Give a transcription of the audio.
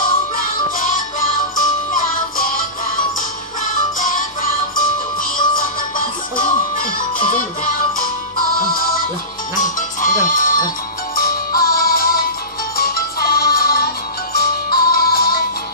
Round and round, round and round, round and round. The wheels on the bus go round and round. 来，拿，来，来。 All the town. All.